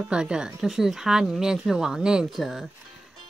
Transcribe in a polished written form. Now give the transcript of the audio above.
这个的，就是它里面是往内折。